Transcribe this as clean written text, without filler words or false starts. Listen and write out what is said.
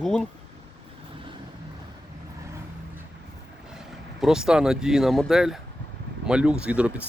Проста надійна модель, малюк з гідропідсилювачем.